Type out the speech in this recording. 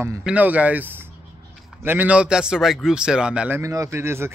Let me know, guys. Let me know if that's the right group set on that. Let me know if it is a